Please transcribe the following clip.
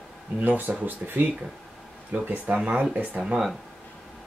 No se justifica. Lo que está mal, está mal.